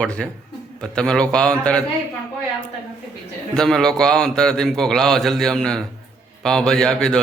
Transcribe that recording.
પડશે. પણ તમે લોકો આવો ને તરત પણ કોઈ આવતા નથી બિચારા. તમે લોકો આવો ને તરત એમ કોક લાવો જલ્દી અમને પાવભાજી આપી દો.